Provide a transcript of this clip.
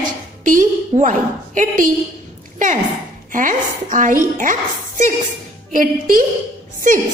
T Y 80 dash S I X 6 86.